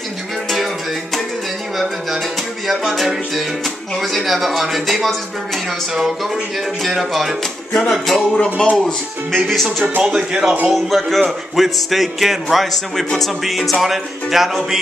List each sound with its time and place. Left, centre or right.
2.6 s speech: centre
6.8 s speech: centre
8.5 s speech: centre
9.4 s speech: centre
10.0 s speech: centre
10.7 s speech: centre